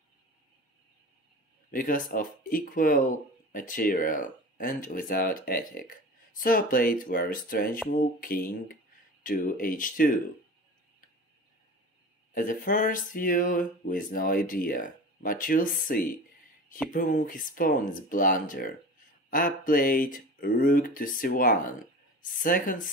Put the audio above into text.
Because of equal material and without attic. So I played very strange move, king to h2. At the first view, with no idea, but you'll see, he promoted his pawn's blunder. I played rook to c1, second.